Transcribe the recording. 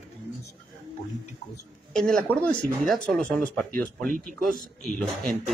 Partidos políticos. En el acuerdo de civilidad solo son los partidos políticos y los entes.